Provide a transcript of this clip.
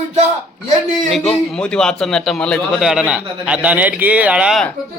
నీకు మూతి వాస్తుందట, మళ్ళీ ఎత్తిపోతే ఆడనా దాని ఏటికి ఆడ.